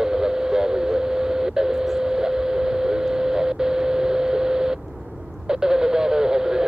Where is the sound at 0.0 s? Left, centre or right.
Right.